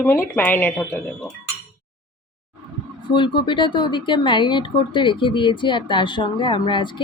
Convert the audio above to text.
Minute marinate হতে দেবো। ফুলকপিটা তো ওদিকে ম্যারিনেট করতে রেখে দিয়েছি, আর তার সঙ্গে আমরা আজকে